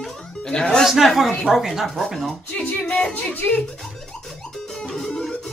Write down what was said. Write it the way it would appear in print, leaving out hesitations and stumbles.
And Well, it's not fucking broken. It's not broken though. GG, man, GG!